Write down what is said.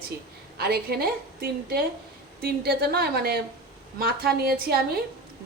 আর এখানে তিনটেতে নয়, মানে মাথা নিয়েছি আমি।